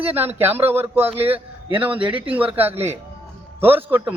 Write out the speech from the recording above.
ನಾನು camera work ಆಗಲಿ, ಏನೋ ಒಂದು ಎಡಿಟಿಂಗ್ ವರ್ಕ್ ಆಗಲಿ ತೋರಿಸ್ಕೊಟ್ಟು.